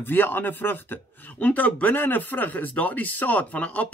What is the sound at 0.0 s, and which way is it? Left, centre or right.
Speech, left.